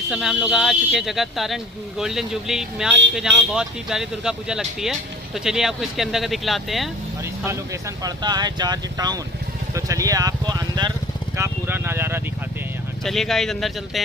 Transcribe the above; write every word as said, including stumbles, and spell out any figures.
इस समय हम लोग आ चुके हैं जगत तारण गोल्डन जुबली में आ चुके हैं, जहाँ बहुत ही प्यारी दुर्गा पूजा लगती है। तो चलिए आपको इसके अंदर का दिखलाते हैं। और इसका लोकेशन पड़ता है जॉर्ज टाउन। तो चलिए आपको अंदर का पूरा नज़ारा दिखाते हैं यहाँ। चलिए गाइस अंदर चलते हैं।